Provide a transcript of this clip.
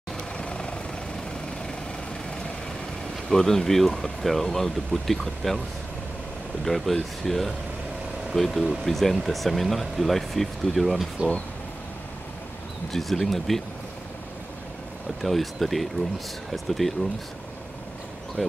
Goldenville Hotel, one of the boutique hotels. The driver is here, going to present the seminar, July 5th, 2014. Drizzling a bit. Hotel is 38 rooms, has 38 rooms. Quite a